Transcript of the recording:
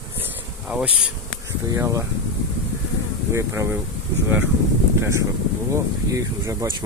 А ось стояла, виправив зверху те, що було, і вже бачимо.